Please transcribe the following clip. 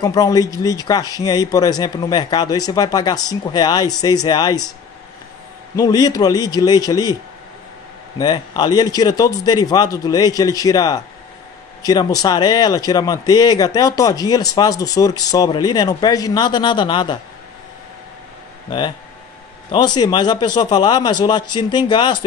Comprar um leite de caixinha aí, por exemplo, no mercado aí, você vai pagar R$ 5, R$ 6 no litro ali de leite ali, né? Ali ele tira todos os derivados do leite, ele tira mussarela, tira manteiga, até o todinho eles fazem do soro que sobra ali, né? Não perde nada, nada, nada, né? Então assim, mas a pessoa fala, ah, mas o laticínio tem gasto.